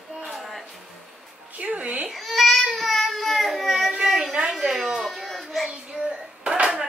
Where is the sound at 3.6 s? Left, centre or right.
Centre.